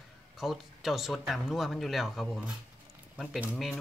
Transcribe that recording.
เขาเจ้าซดน้ำนัวมันอยู่แล้วครับผม มันเป็นเมนู